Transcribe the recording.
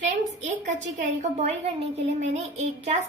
friends, एक कच्ची carry को बॉईल करने के लिए मैंने एक ग्लास